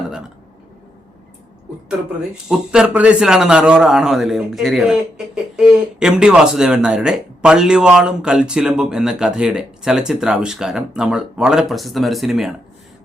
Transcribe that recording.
ഏതാണ്? ഉത്തർപ്രദേശ്. ഉത്തർപ്രദേശിലാണ് നറോറ ആണവ നിലയം. ശരിയാണ്. MD Vasudevan നായരുടെ പള്ളിവാളും കൽച്ചിലമ്പും എന്ന കഥയുടെ ചലച്ചിത്രാവിഷ്കാരം നമ്മൾ വളരെ പ്രശസ്തമായ ഒരു സിനിമയാണ്.